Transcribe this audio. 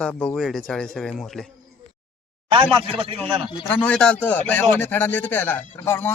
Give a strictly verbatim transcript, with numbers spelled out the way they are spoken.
आता बघू येडे चाळे सगळे मोरले. मित्रांनो, इथं आलतो, भैया थड आणले होते प्यायला, तर बाळू.